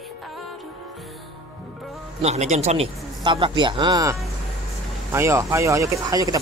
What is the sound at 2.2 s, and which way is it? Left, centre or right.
Speech, right.